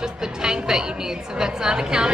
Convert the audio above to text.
Just the tank that you need, so that's not accounting.